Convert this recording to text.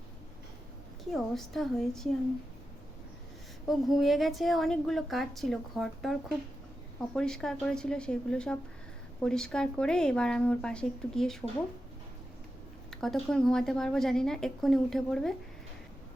কি অবস্থা হয়েছি আমি। ও ঘুমিয়ে গেছে, অনেকগুলো কাজ ছিল, ঘরটর খুব অপরিষ্কার করেছিল, সেগুলো সব পরিষ্কার করে এবার আমি ওর পাশে একটু গিয়ে শোবো। কতক্ষণ ঘুমাতে পারবো জানি না, এক্ষুনি উঠে পড়বে।